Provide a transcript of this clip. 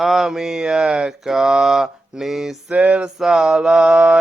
আমি একা নিচের চালায়।